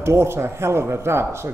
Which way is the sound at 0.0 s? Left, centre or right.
Right.